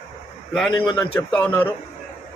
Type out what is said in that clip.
Planning ఉందని చెప్తా ఉన్నారు.